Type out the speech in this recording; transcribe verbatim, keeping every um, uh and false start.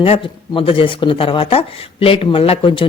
ముద్ద చేసుకున్న తర్వాత ప్లేట్ మళ్ళీ కొంచెం.